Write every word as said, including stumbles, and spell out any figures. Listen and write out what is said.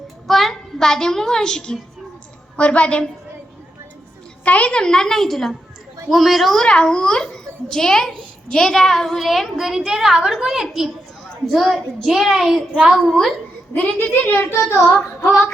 पण बादेमू घण शिकी और बादेम काही जमणार नाही तुला. वो मेरो राहुल जे जे राहुलेन गणितेर आवड कोण येती जो जे राहुल गणितेती रडतो तो हवा.